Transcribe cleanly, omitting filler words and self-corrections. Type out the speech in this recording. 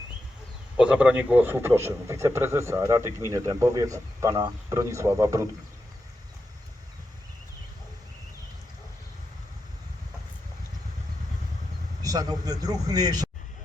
O zabranie głosu proszę wiceprezesa Rady Gminy Dębowiec, pana Bronisława Brudny. Szanowne druhny.